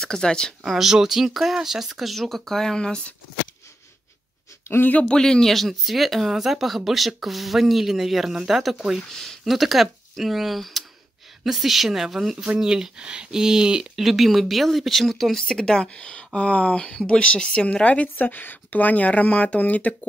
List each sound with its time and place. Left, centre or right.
0.0 s speech: centre
0.7 s speech: centre
5.0 s a man's voice: centre
5.5 s speech: centre
9.1 s speech: centre
9.4 s speech: centre
12.5 s speech: centre
13.9 s speech: centre
15.3 s speech: centre; by 16.8 s left
16.8 s speech: left
18.1 s speech: left